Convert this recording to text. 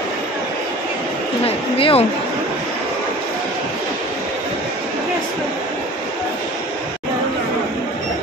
Night view.